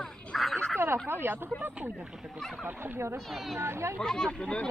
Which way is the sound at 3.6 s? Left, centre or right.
Right.